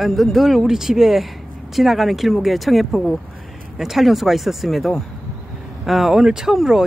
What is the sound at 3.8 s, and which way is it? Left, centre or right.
Speech, centre.